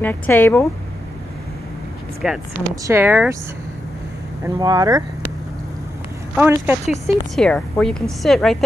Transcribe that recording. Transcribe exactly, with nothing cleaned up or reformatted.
Picnic table. It's got some chairs and water. Oh, and it's got two seats here where you can sit right there.